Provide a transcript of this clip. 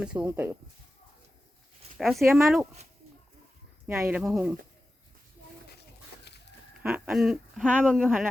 มันสูงเติบ ไปเอาเสียมาลูก ใหญ่แล้วพะหง หาอันหาเบิ่งอยู่หันละ